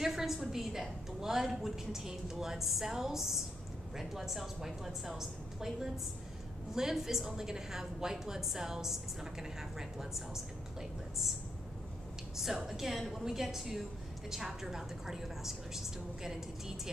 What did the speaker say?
Difference would be that blood would contain blood cells, red blood cells, white blood cells, and platelets. Lymph is only going to have white blood cells. It's not going to have red blood cells and platelets. So again, when we get to the chapter about the cardiovascular system, we'll get into detail.